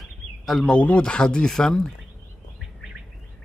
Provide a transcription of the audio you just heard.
المولود حديثا.